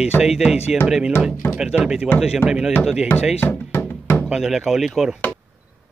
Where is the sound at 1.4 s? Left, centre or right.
Left.